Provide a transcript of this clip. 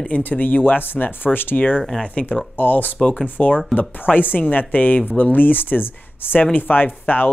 Into the US in that first year, and I think they're all spoken for. The pricing that they've released is $75,000.